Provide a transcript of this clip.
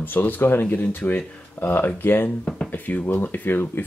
So let's go ahead and get into it. Again, if